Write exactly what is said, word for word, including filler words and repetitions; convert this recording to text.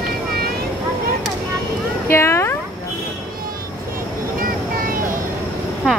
क्या? हाँ।